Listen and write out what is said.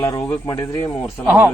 ರೋಗಕ್ಕೆ ಮಾಡಿದ್ರಿ, 3 ಸಲ.